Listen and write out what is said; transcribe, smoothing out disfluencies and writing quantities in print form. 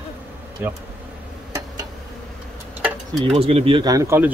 Yeah. See, he was going to be a gynecologist.